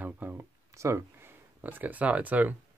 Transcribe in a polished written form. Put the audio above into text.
Help out. So let's get started. So